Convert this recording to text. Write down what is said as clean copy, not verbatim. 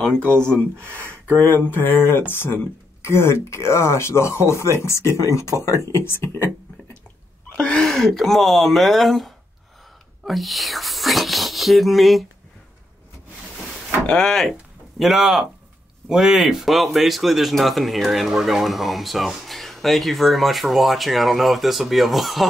Uncles and grandparents and good gosh, the whole Thanksgiving party is here, man. Come on, man. Are you freaking kidding me? Hey, get up. Leave. Well, basically there's nothing here and we're going home, so thank you very much for watching. I don't know if this will be a vlog.